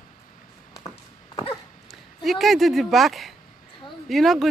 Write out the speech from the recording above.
You can't do the back. You're not good.